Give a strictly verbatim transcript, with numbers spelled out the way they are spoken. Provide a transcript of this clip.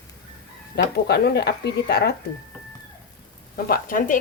Dapur Kak Noh dia api dia tak rata. Nampak cantik.